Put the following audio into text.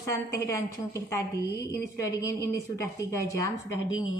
Teh dan cengkeh tadi, ini sudah dingin, ini sudah 3 jam, sudah dingin.